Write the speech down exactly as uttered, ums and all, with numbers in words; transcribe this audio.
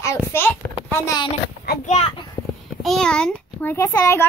Outfit. And then I got, and like I said, I got